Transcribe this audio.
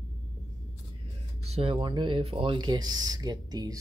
So I wonder if all guests get these.